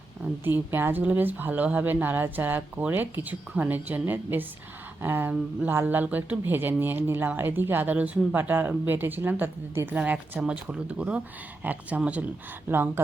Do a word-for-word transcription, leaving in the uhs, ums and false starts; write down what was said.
দিয়ে পেঁয়াজগুলো বেশ ভালোভাবে নাড়াচাড়া করে কিছুক্ষণের জন্যে বেশ লাল লাল করে একটু ভেজে নিয়ে নিলাম। আর এদিকে আদা রসুন বাটা বেটেছিলাম, তাতে দিয়ে দিলাম এক চামচ হলুদ গুঁড়ো, এক চামচ লঙ্কা।